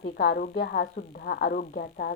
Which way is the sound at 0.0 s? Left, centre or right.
Left.